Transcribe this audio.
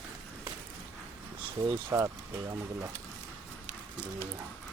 সেই স্বাদ এই আমগুলো।